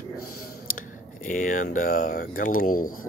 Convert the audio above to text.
And got a little